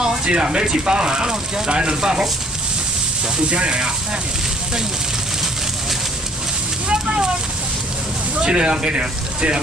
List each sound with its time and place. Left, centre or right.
0.0 s speech: centre
3.4 s speech: right
6.9 s speech: right
8.4 s speech: right